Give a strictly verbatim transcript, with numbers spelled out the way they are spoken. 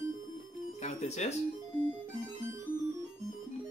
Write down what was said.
Is that what this is?